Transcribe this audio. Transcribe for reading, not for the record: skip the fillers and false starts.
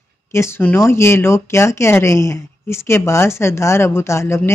कि सुनो, ये लोग क्या कह रहे हैं। इसके बाद सरदार अबू तालिब ने।